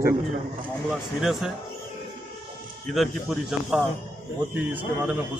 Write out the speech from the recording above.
मामला सीरियस है। इधर की पूरी जनता बहुत ही इसके बारे में।